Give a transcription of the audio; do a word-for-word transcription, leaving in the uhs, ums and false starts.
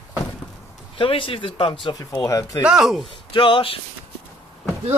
Can we see if this bounces off your forehead, please? No! Josh!